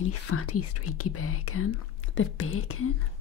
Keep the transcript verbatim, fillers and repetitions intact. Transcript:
Really fatty, streaky bacon. The bacon.